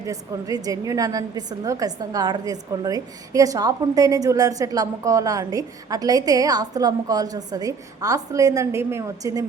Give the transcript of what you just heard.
చేసుకోండి. జెన్యూన్ అని అనిపిస్తుందో ఖచ్చితంగా ఆర్డర్ చేసుకోండి. ఇక షాప్ ఉంటేనే జ్యువెలరీ సెట్లు అమ్ముకోవాలా అండి? అట్లయితే ఆస్తులు అమ్ముకోవాల్సి వస్తుంది. ఆస్తులు ఏందండి, మేము వచ్చింది.